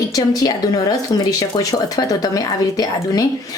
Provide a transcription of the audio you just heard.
1 ચમચી આદુનો રસ ઉમેરી શકો છો અથવા તો તમે આવી રીતે આદુને